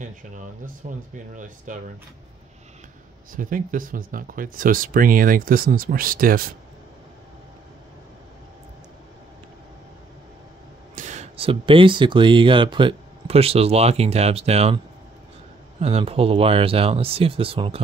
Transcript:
Tension on. This one's being really stubborn. So I think this one's not quite so springy. I think this one's more stiff. So basically you got to push those locking tabs down and then pull the wires out. Let's see if this one will come.